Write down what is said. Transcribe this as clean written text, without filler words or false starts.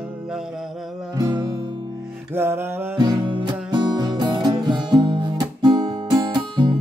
La la la la la la la la la la.